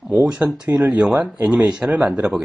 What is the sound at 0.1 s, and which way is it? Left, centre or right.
Speech, centre.